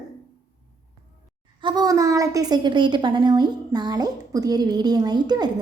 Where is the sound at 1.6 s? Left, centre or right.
Centre.